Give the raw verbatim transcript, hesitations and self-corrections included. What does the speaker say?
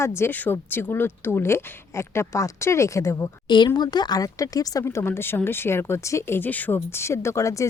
যে সবজিগুলো তুলে একটা পাত্রে রেখে দেবো। এর মধ্যে আরেকটা টিপস আমি তোমাদের সঙ্গে শেয়ার করছি। এই যে সবজি সেদ্ধ করার যে